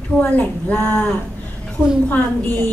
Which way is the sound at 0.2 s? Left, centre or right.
Centre.